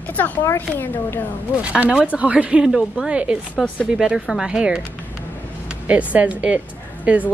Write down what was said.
It's a hard handle though. Look. I know it's a hard handle, but it's supposed to be better for my hair. It says it is.